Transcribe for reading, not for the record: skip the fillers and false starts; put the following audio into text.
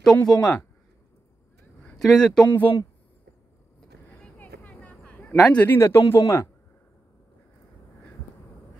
东风啊，这边是东风，楠梓令的东风啊。